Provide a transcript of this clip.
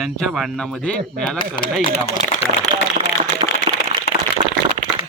त्यांच्या भांडणामध्ये मिळाला करडा इनाम.